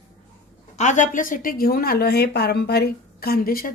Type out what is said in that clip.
आज आपल्यासाठी घेऊन आलो आहे पारंपरिक खानदेशात.